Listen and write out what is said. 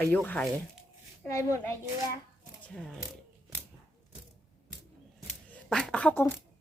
อายุไข อะไรหมดอายุอะ ใช่ ไป เอาเข้ากรง